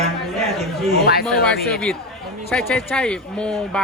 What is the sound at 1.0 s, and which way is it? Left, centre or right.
Speech, left.